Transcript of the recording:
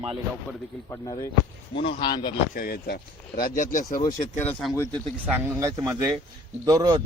मालेगावकडे देखील पडणार आहे. म्हणून हा अंदाज लक्षात घ्यायचा. राज्यातल्या सर्व शेतकऱ्यांना सांगू इच्छितो की सांगायचं म्हणजे दररोज.